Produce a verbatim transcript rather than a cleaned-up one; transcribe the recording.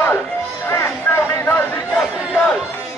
Crise terminale du capital.